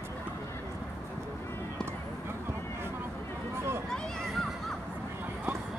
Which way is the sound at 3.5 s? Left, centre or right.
Right.